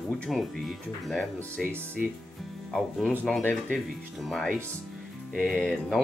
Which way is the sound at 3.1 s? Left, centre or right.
Centre.